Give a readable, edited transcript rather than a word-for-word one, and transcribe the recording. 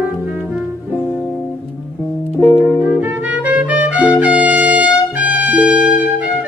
(no speech)